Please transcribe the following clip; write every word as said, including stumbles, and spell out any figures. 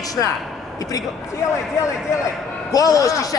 И при... Делай, делай, делай. Голову счищай.